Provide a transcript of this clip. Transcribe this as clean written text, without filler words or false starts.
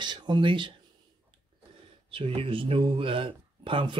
On these, so there's no pamphlet.